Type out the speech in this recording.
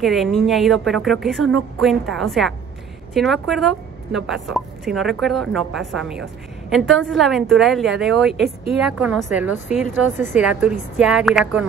Que de niña he ido, pero creo que eso no cuenta. O sea, si no me acuerdo, no pasó. Si no recuerdo, no pasó, amigos. Entonces la aventura del día de hoy es ir a conocer los filtros, es ir a turistear, ir a conocer.